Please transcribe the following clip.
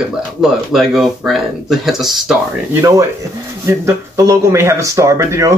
Look, Lego Friends. It has a star in it. You know what? The logo may have a star, but you know